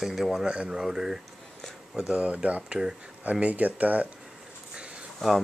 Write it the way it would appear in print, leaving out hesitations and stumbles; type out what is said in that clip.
Saying they want an nRouter or the adapter. I may get that.